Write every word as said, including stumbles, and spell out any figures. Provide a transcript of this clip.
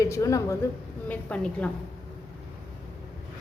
வச்சும் நம்ம வந்து மேக் பண்ணிக்கலாம்.